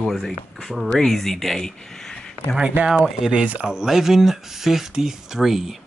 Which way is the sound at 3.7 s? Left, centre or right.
Centre.